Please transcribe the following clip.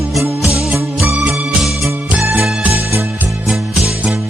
(no speech)